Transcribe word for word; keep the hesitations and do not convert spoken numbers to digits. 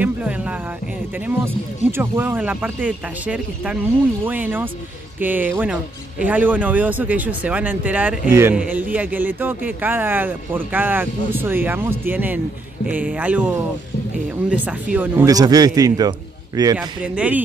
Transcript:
Ejemplo, en la, eh, tenemos muchos juegos en la parte de taller que están muy buenos, que bueno, es algo novedoso que ellos se van a enterar eh, el día que le toque. Cada, por cada curso, digamos, tienen eh, algo, eh, un desafío nuevo. Un desafío que, distinto. Bien. Que aprender. Y